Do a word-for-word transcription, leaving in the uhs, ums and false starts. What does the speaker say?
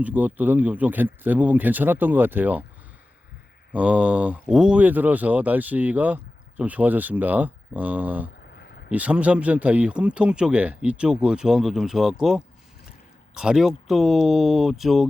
것들은 좀 대부분 괜찮았던 것 같아요. 어, 오후에 들어서 날씨가 좀 좋아졌습니다. 어, 이 삼삼센터 이 홈통 쪽에 이쪽 그 조황도 좀 좋았고, 가력도 쪽.